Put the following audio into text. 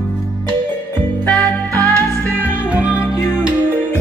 That I still want you.